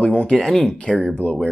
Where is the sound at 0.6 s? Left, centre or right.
Left.